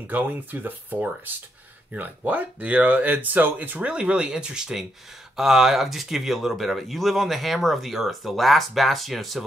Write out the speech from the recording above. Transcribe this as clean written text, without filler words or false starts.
Going through the forest. You're like, what? You know, and so it's really, really interesting. I'll just give you a little bit of it. You live on the hammer of the earth, the last bastion of